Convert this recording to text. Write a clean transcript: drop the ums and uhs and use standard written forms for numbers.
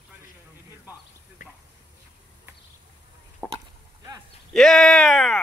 In his box. His box. Yes. Yeah!